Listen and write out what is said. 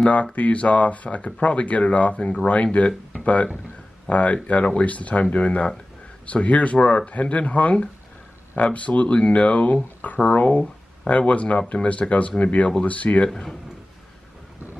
Knock these off. I could probably get it off and grind it, but I don't waste the time doing that. So here's where our pendant hung. Absolutely no curl. I wasn't optimistic I was going to be able to see it.